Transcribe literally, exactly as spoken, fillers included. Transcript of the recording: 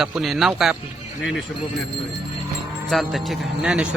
पुणे. नाव काय आपलं? ज्ञानेश्वर बोबणे. चालतं, ठीक आहे. ज्ञानेश्वर.